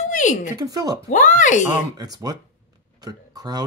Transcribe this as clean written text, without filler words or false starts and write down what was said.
doing? Kicking Philip. Why? It's what the crowd